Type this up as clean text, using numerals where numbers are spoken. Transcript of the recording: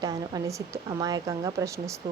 అని సిద్ధు అమాయకంగా ప్రశ్నిస్తూ.